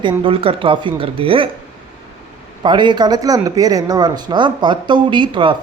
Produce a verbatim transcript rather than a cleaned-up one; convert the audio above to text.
டெண்டுல்கர் டிராஃபிங்கிறது. பழைய காலத்தில் அந்த பேர் என்னவா இருந்துச்சுன்னா பத்தௌடி டிராஃபி.